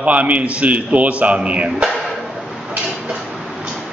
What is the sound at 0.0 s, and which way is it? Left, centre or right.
A man's voice, right.